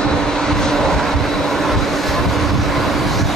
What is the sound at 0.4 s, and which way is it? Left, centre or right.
Vehicle, centre.